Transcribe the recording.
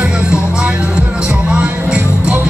的手麦，主持人的手麦。